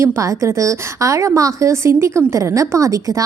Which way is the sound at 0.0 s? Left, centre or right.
Right.